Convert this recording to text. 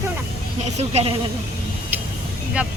हे શું करायला? गप.